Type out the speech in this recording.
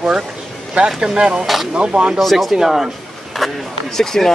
Work. Back to metal, no Bondo, 69. No 69.